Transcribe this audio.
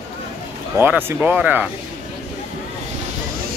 Bora simbora!